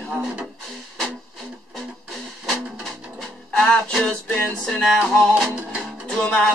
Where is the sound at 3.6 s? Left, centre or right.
Centre.